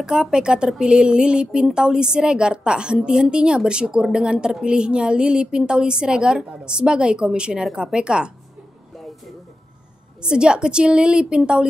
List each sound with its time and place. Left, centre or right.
0.0 s speech: centre
10.2 s speech: centre